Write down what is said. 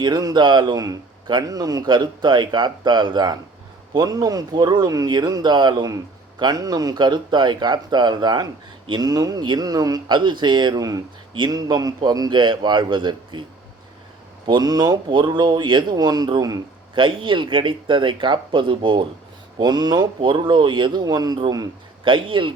இருந்தாலும் கண்ணும் கருத்தாய் காத்தால்தான். பொன்னும் பொருளும் இருந்தாலும் கண்ணும் கருத்தாய் காத்தால்தான் இன்னும் இன்னும் அது சேரும் இன்பம் பொங்க வாழ்வதற்கு. பொன்னோ பொருளோ எது ஒன்றும் கையில் கிடைத்ததை காப்பது போல், பொன்னோ பொருளோ எது ஒன்றும் கையில்.